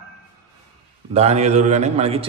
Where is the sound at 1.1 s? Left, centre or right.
Centre.